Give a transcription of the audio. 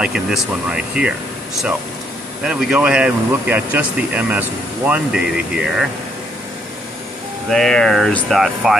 Like in this one right here. So then if we go ahead and we look at just the MS1 data here, there's that